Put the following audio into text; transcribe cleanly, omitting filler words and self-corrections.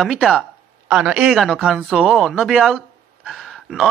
見た映画の感想を述べ合う。